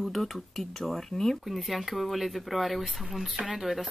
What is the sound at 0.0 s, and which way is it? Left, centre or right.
Speech, centre.